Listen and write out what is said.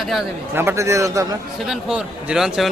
দেওয়া যাবে। নাম্বারটা দিয়ে দেন তো আপনার। 74 017।